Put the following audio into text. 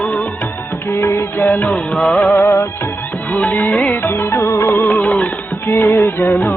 কে যেন আজ ভুলিয়ে দিল, কে যেন।